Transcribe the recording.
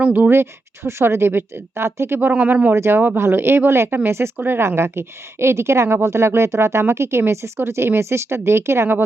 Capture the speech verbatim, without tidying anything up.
দূরে সরে দেবে, তার থেকে বরং আমার মরে যাওয়া ভালো। এই বলে একটা মেসেজ করে রাঙ্গাকে। এইদিকে রাঙ্গা বলতে লাগলো, এত রাতে আমাকে কে মেসেজ করেছে? এই মেসেজটা দেখে রাঙ্গা।